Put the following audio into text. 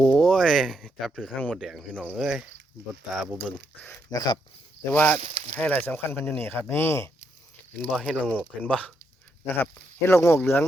อ้ยจับถือข้างหมดแดงพี่น้องเอ้ยบตาบ่เบิง นะครับ แต่ว่าให้รายสำคัญเพันอยู่นี่ครับนี่ เห็นบ่เห็ดละโงกเห็นบ่ นะครับเห็ดละโงกเหลือง